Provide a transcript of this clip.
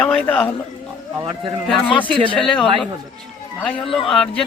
জামাইদা হলো, আবার ফের ফের মাসির ছেলে হলো, ভাই হলো। আর যে।